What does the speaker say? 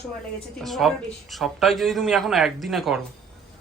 সময় লেগেছে, 3 ঘন্টার বেশি। সবটাই যদি তুমি এখন একদিনে করো।